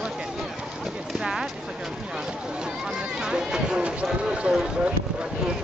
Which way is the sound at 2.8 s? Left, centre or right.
Centre.